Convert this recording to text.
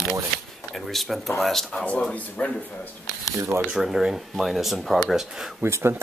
Morning, and we've spent the last hour. Vlog needs to render faster. Your vlog's rendering, mine is in progress. We've spent